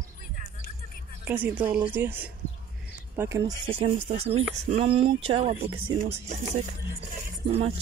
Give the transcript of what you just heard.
Casi todos los días, para que no se sequen nuestras semillas. No mucha agua porque si no, sí se seca. Nomás.